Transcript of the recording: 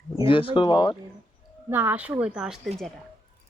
জিজ্ঞেস করো বাবা। না, আসুক, ওই তো আসতে যেটা।